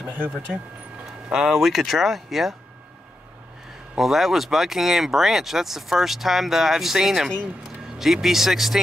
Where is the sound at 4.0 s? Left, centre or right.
Centre.